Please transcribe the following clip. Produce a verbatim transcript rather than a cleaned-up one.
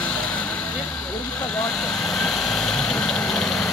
Geri gitmez, yavaş.